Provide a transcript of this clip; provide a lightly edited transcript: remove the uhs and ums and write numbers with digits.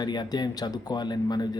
ఈ అధ్యాయం చదువుకోవాలని మనం.